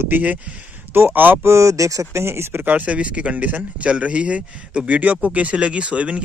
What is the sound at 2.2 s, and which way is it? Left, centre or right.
Speech, right.